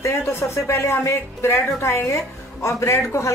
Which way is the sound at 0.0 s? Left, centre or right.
Left.